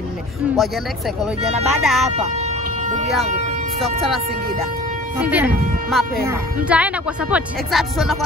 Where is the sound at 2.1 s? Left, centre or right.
Centre.